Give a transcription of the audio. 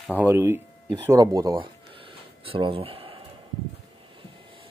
Говорю, и все работало сразу.